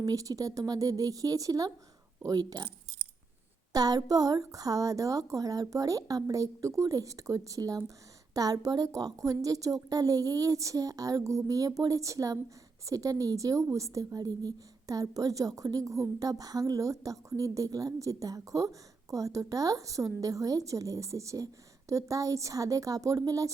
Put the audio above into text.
মিষ্টিটা তোমাদের দেখিয়েছিলাম ওইটা। তারপর খাওয়া দাওয়া করার পরে আমরা একটুকু রেস্ট করছিলাম। তারপরে কখন যে চোখটা লেগে গেছে আর ঘুমিয়ে পড়েছিলাম সেটা নিজেও বুঝতে পারিনি। তারপর যখনই ঘুমটা ভাঙলো তখনই দেখলাম যে দেখো কতটা সন্ধে হয়ে চলে এসেছে। তো তাই ছাদে কাপড় মেলা।